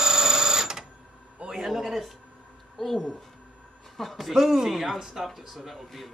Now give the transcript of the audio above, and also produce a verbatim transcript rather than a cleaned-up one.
Oh yeah, look at this. Oh. See, see, Jan stopped it, so that would be in.